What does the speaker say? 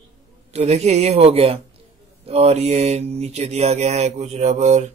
तो देखिए ये हो गया। और ये नीचे दिया गया है कुछ रबर।